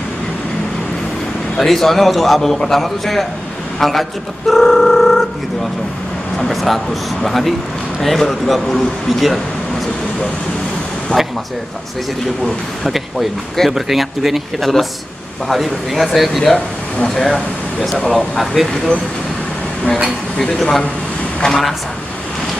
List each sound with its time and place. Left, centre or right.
1.6 s speech: centre
6.3 s speech: centre
11.1 s a sound: left
12.8 s speech: centre
20.3 s speech: centre